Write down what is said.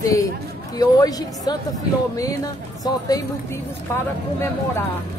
Dizer que hoje Santa Filomena só tem motivos para comemorar.